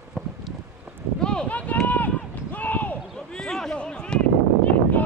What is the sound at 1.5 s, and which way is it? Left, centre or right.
Run, left.